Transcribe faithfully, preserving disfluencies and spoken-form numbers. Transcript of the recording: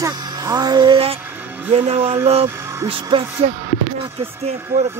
Harlette, you know I love, respect you, I can stand for the